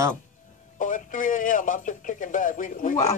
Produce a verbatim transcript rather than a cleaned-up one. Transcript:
Oh, it's three A M. I'm just kicking back. We, we Wow.